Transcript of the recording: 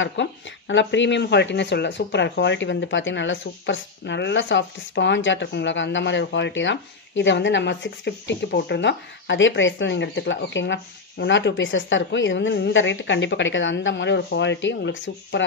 இருக்கும். நல்லா ப்ரீமியம் குவாலிட்டின்னு சொல்லலாம். சூப்பராக இருக்கும். குவாலிட்டி வந்து பார்த்தீங்கன்னா நல்லா சூப்பர், நல்லா சாஃப்ட் ஸ்பாஞ்சாக இருக்கும் உங்களுக்கு. அந்த மாதிரி ஒரு குவாலிட்டி தான். இதை வந்து நம்ம 650க்கு போட்டிருந்தோம். அதே ப்ரைஸில் நீங்கள் எடுத்துக்கலாம். ஓகேங்களா? 1 or 2 pieces தான் இருக்கும். இது வந்து இந்த ரேட்டு கண்டிப்பாக கிடைக்காது. அந்த மாதிரி ஒரு குவாலிட்டி உங்களுக்கு சூப்பராக.